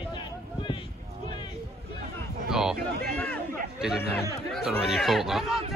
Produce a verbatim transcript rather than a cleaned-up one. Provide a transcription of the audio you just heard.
Oh, did him then. Don't know whether you caught that.